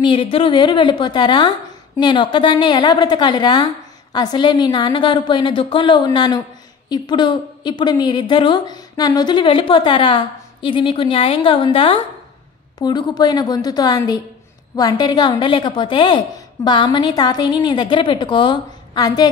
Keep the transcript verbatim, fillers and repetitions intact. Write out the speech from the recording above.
మీరిద్దరూ వేరు వెళ్ళిపోతారా? నేనొక్కదాన్నే ఎలా బ్రతకాలిరా? అసలే మీ నాన్నగారు పోయిన దుఃఖంలో ఉన్నాను. ఇప్పుడు ఇప్పుడు మీరిద్దరూ నన్ను వదిలి వెళ్ళిపోతారా? ఇది మీకు న్యాయంగా ఉందా? పూడుకుపోయిన గొంతుతో అంది. ఒంటరిగా ఉండలేకపోతే బామ్మని తాతయ్యని నీ దగ్గర పెట్టుకో, అంతే.